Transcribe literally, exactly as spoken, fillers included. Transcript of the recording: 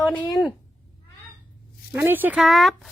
นิน มานี่สิครับ